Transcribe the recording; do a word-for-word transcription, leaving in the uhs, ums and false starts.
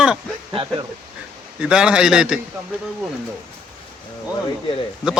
ഇതാണ് ഹൈലൈറ്റ്. ഇത്.